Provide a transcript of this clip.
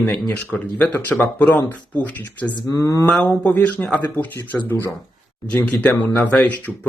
I nieszkodliwe, to trzeba prąd wpuścić przez małą powierzchnię, a wypuścić przez dużą. Dzięki temu na wejściu